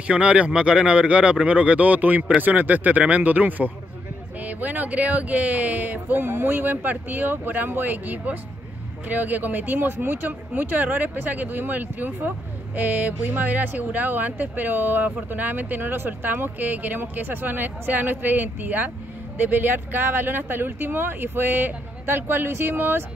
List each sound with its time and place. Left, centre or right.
0.0 s speech: right
6.2 s speech: right